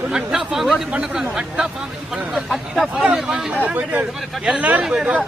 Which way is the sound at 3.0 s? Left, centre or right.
Centre.